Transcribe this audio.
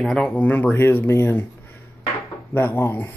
I don't remember his being that long.